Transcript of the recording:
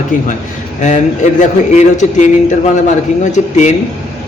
হয়। এর দেখো, এর হচ্ছে 10 ইন্টারভালে মার্কিং হচ্ছে 10।